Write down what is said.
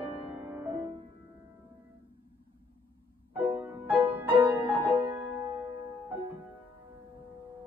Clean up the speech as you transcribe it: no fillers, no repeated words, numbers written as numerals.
(no speech)